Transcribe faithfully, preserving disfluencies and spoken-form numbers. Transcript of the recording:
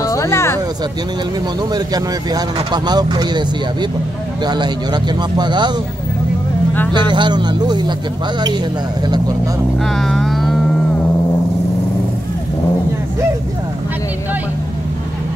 Hola. O sea, tienen el mismo número que ya no me fijaron los pasmados que ahí decía Vipa. Entonces a la señora que no ha pagado, Ajá. Le dejaron la luz y la que paga ahí se la, se la cortaron. Ah. Aquí estoy.